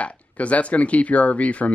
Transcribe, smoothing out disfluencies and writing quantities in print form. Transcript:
Because that's going to keep your RV from